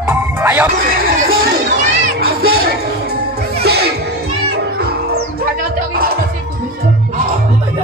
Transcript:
Ayo.